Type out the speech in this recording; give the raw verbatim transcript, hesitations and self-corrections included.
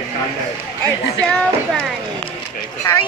It's so funny. How are